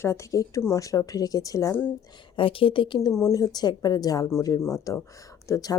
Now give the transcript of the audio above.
থেকে একটু মশলা উঠে রেখেছিলাম। খেতে কিন্তু মনে হচ্ছে একবারে ঝালমুড়ির মতো। তো ঝাল।